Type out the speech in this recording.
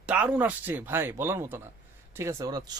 দারুণ আসছে ভাই, বলার মতো না, ঠিক আছে? ওরা।